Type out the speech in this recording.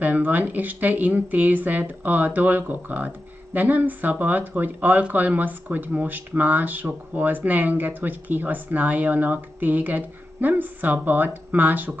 Van, és te intézed a dolgokat. De nem szabad, hogy alkalmazkodj most másokhoz, ne engedd, hogy kihasználjanak téged. Nem szabad mások.